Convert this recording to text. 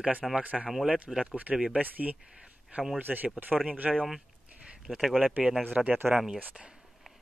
Gaz na maksa hamulec, w dodatku w trybie bestii. Hamulce się potwornie grzeją, dlatego lepiej jednak z radiatorami jest.